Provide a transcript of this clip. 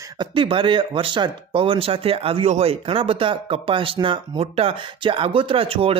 અતિ ભારે વરસાદ પવન સાથે આવ્યો હોય, ઘણા બધા કપાસના મોટા જે આગોતરા છોડ.